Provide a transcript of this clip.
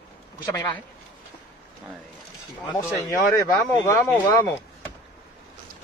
Escúchame más, ¿eh? Vamos, señores, vamos, vamos, vamos.